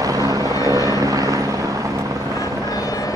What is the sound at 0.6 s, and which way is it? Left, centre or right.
Vehicle, right.